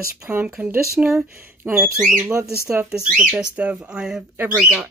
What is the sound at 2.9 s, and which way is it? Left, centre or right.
Speech, centre.